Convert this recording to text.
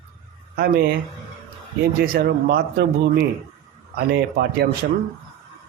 ఆమె ఏం చేశారు? మాతృభూమి అనే పాఠ్యాంశం.